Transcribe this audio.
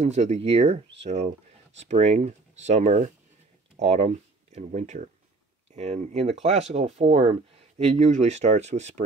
Of the year, so spring, summer, autumn, and winter. And in the classical form, it usually starts with spring.